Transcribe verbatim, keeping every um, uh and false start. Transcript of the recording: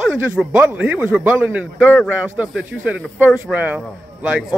Wasn't just rebuttaling. He was rebuttaling in the third round stuff that you said in the first round. Like.